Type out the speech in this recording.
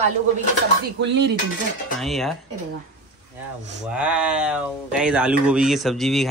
आलू गोभी की सब्जी खुल नहीं रही तुमसे। नहीं यार। ये देखो। वाह गाइस, आलू गोभी की सब्जी भी।